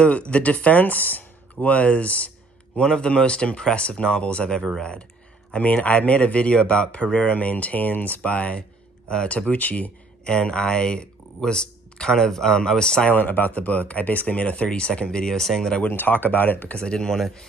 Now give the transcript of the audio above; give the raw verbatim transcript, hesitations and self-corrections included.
So The Defense was one of the most impressive novels I've ever read. I mean, I made a video about Pereira Maintains by uh, Tabuchi, and I was kind of, um, I was silent about the book. I basically made a thirty second video saying that I wouldn't talk about it because I didn't want to